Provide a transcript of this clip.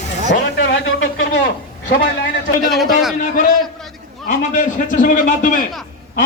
Volunteer ভাইদের অনুরোধ করবো সবাই লাইনে চলে যেন ওটাওটি না করে আমাদের স্বেচ্ছাসেবকের মাধ্যমে।